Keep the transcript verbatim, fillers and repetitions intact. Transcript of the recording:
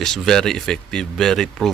Is very effective, very proven.